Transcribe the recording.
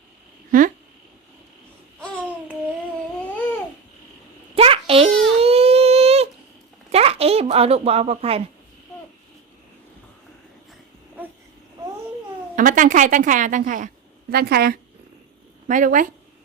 ฮะ จ้าเอ จ้าเอบ่เอาลูกบ่เอาปลอกไผ่นะ เอามาตั้งไข่ตั้งไข่อ่ะตั้งไข่อ่ะตั้งไข่อ่ะ ไม่ลูกไว้